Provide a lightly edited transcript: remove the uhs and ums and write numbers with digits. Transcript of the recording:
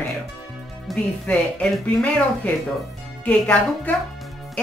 Dice, el primer objeto que caduca.